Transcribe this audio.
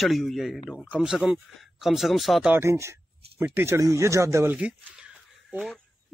चढ़ी हुई है ये डोल, कम से कम 7-8 इंच मिट्टी चढ़ी हुई है जात देवल की। और।